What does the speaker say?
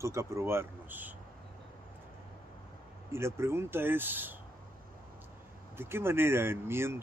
Toca probarnos. Y la pregunta es, ¿de qué manera enmiendo